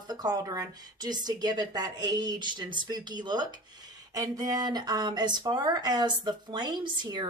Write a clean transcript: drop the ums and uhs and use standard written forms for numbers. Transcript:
The cauldron, just to give it that aged and spooky look. And then as far as the flames here,